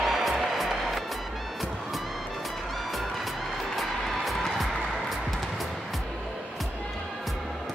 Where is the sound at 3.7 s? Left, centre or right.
Centre.